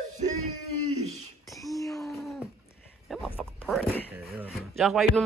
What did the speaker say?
Sheesh. Damn. That motherfucker pretty. Yeah, bro. Josh, why you doing?